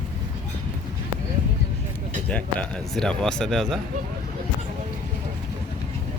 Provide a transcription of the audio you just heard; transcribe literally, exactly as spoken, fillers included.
এই যে একটা জিরাফ আছে দেওয়া যায়।